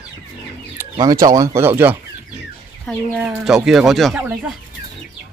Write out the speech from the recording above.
Mang cái chậu ấy, có chậu chưa? Chậu kia có chưa? Chậu lấy ra.